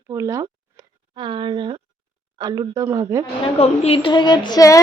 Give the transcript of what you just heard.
পোলাও আর আলুর দম হবে। রান্না কমপ্লিট হয়ে গেছে।